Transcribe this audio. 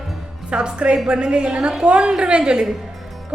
Subscribe பண்ணுங்க, இல்லைன்னா கொன்றுவேன் சொல்லிடு.